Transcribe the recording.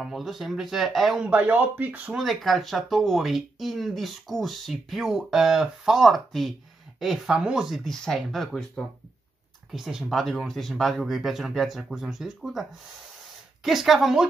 Molto semplice, è un biopic su uno dei calciatori indiscussi più forti e famosi di sempre, questo che sia simpatico o non sia simpatico, che vi piace o non piace, questo non si discuta, che scava molto.